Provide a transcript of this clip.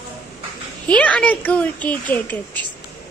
Here are the good.